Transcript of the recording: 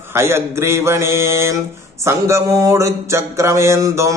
ஹயக்ரீவனே. சங்கமோடு சக்கரமேந்தும்.